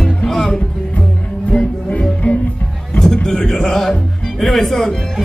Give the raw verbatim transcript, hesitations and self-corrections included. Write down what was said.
Um, anyway, so.